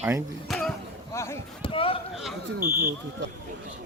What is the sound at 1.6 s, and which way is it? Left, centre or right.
Rowboat, left.